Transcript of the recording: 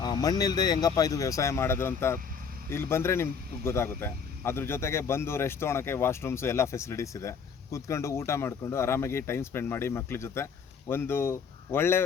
ಮಣ್ಣಿಲ್ಲದೆ ಹೆಂಗಪ್ಪ ಇದು ವ್ಯವಸಾಯ ಮಾಡೋದು ಅಂತ ಇಲ್ಲಿ ಬಂದರೆ ನಿಮ್ಗೆ ಗೊತ್ತಾಗುತ್ತೆ. ಅದ್ರ ಜೊತೆಗೆ ಬಂದು ರೆಸ್ಟ್ ತೊಗೊಳಕ್ಕೆ ವಾಶ್ರೂಮ್ಸು ಎಲ್ಲ ಫೆಸಿಲಿಟೀಸ್ ಇದೆ. ಕೂತ್ಕೊಂಡು ಊಟ ಮಾಡಿಕೊಂಡು ಆರಾಮಾಗಿ ಟೈಮ್ ಸ್ಪೆಂಡ್ ಮಾಡಿ ಮಕ್ಳ ಜೊತೆ ಒಂದು ಒಳ್ಳೆ.